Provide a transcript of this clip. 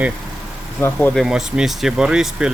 Ми знаходимося в місті Бориспіль.